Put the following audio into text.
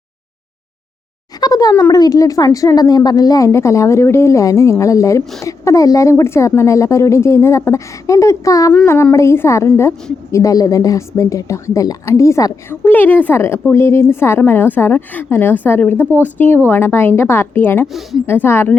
അപ്പോൾ ഇതാ നമ്മുടെ വീട്ടിലൊരു ഫംഗ്ഷൻ ഉണ്ടെന്ന് ഞാൻ പറഞ്ഞില്ലേ, അതിന്റെ കലാപരിപാടിയിലാണ് ഞങ്ങളെല്ലാവരും. അപ്പോൾ അതെല്ലാവരും കൂടി ചേർന്നാണ് എല്ലാ പരിപാടിയും ചെയ്യുന്നത്. അപ്പോൾ എന്റെ കാരണം നമ്മുടെ ഈ സാറുണ്ട്, ഇതല്ല ഇതെന്റെ ഹസ്ബൻഡ് കേട്ടോ, ഇതല്ല എന്റെ ഈ സാറ് ഉള്ളേരിയ സാറ്. അപ്പോൾ ഉള്ളേരിയ സാറ് മനോജ് സാറ് ഇവിടുന്ന് പോസ്റ്റിങ് പോവാണ്. അപ്പോൾ അതിന്റെ പാർട്ടിയാണ് സാറിന്.